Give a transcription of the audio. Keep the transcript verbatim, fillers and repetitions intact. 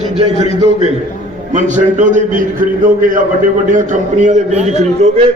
چیزاں ہی خریدو گے، مونسانٹو دے بیج خریدو گے جاں وڈے وڈیاں کمپنیاں دے بیج خریدو گے۔